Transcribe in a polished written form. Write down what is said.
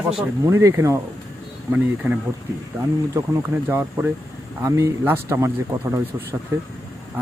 মনির এখানে মানে এখানে ভর্তি। তা আমি যখন ওখানে যাওয়ার পরে আমি লাস্ট আমার যে কথাটা হয়েছে ওর সাথে।